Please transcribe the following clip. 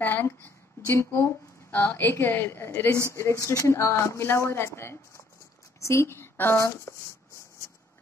Bank जिनको एक registration मिला हुआ रहता है। सी।